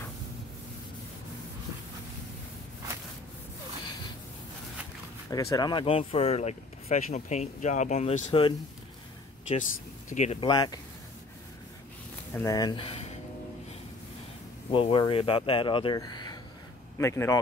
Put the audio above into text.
Like I said, I'm not going for like a professional paint job on this hood, just to get it black, and then we'll worry about that other, making it all.